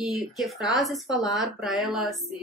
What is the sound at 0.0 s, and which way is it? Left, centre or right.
Speech, centre.